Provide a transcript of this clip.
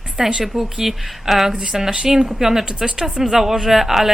Z tańszej półki, gdzieś tam na Shein kupione czy coś, czasem założę, ale